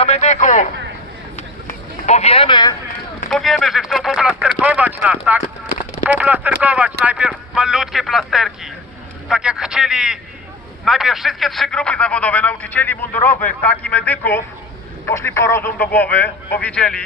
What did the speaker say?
Medyków. Bo wiemy, że chcą poplasterkować nas, tak? Poplasterkować najpierw malutkie plasterki. Tak jak chcieli najpierw wszystkie trzy grupy zawodowe, nauczycieli mundurowych, tak i medyków, poszli po rozum do głowy, bo wiedzieli,